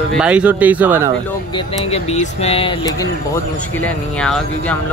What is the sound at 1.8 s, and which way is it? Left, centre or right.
Speech, left.